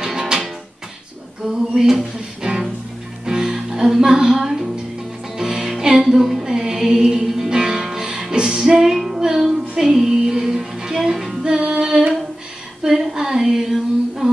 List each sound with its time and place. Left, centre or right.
0.0 s music: centre
1.7 s speech: centre
3.3 s music: centre
8.7 s female singing: centre
9.4 s music: centre
11.7 s humming: centre
12.8 s female singing: centre